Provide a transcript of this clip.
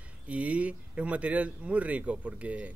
Y es un material muy rico porque